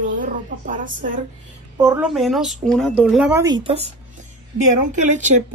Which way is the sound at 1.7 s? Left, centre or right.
Centre.